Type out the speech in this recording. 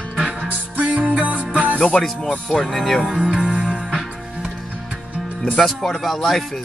Nobody's more important than you. And the best part about life is